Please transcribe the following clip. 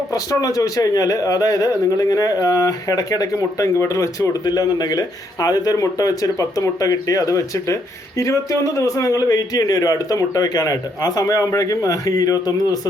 പ്രശ്നമുള്ളതെന്ന് ചോദിച്ചു കഴിഞ്ഞാൽ, അതായത് നിങ്ങളിങ്ങനെ ഇടയ്ക്കിടയ്ക്ക് മുട്ട ഇൻക്യുബേറ്ററിൽ വെച്ച് കൊടുത്തില്ല എന്നുണ്ടെങ്കിൽ ആദ്യത്തെ ഒരു മുട്ട വെച്ചൊരു 10 മുട്ട കിട്ടി, അത് വെച്ചിട്ട് 21 ദിവസം നിങ്ങൾ വെയിറ്റ് ചെയ്യേണ്ടി വരും അടുത്ത മുട്ട വെക്കാനായിട്ട്. ആ സമയമാകുമ്പോഴേക്കും ഈ 21 ദിവസം.